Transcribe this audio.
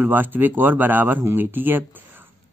वास्तविक और बराबर होंगे, ठीक है।